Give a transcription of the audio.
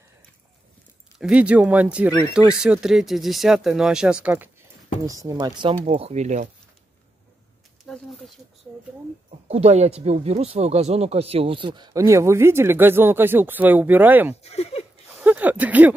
Видео монтирую, то все, третье, десятое. Ну а сейчас как не снимать? Сам Бог велел. Газонокосилку свою убираем. Куда я тебе уберу свою газонокосилку? Не, вы видели, газонокосилку свою убираем? Таким.